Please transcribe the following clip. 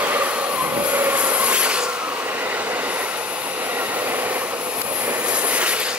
(no speech)